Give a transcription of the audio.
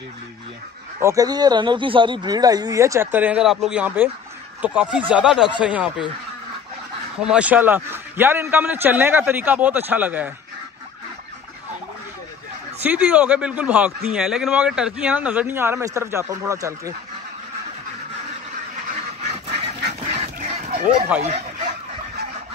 Okay जी, ये runner की सारी ब्रीड आई हुई है, चेक करें अगर आप लोग यहाँ पे तो काफ़ी ज़्यादा डक्स हैं यहाँ पे। माशाल्लाह यार, इनका मुझे चलने का तरीका बहुत अच्छा लगा है, सीधी हो गए बिल्कुल भागती हैं। लेकिन वो आगे टर्की है ना, नज़र नहीं आ रहा। मैं इस तरफ जाता हूँ थोड़ा चल के। ओ भाई।